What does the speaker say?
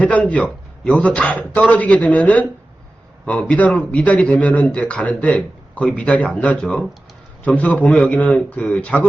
해당 지역 여기서 떨어지게 되면은 미달이 되면은 이제 가는데 거의 미달이 안 나죠. 점수가 보면 여기는 그 작은.